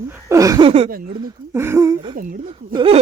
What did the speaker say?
അങ്ങോട്ട് നിൽക്കൂ, അങ്ങോട്ട് നിൽക്കൂ.